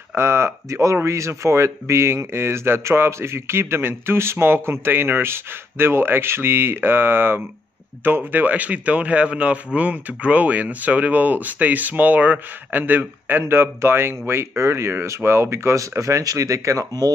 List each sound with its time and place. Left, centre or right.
0.1 s speech: right
13.4 s speech: right